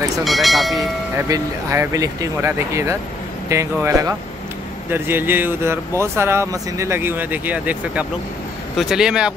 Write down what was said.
हो रहा है, काफ़ी हैवी लिफ्टिंग हो रहा है। देखिए इधर टैंक वगैरह का, इधर जेली, उधर बहुत सारा मशीनें लगी हुई हैं, देखिए देख सकते हैं आप लोग। तो चलिए मैं आपको।